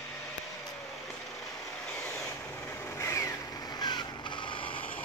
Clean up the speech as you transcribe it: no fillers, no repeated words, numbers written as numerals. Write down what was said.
(no speech)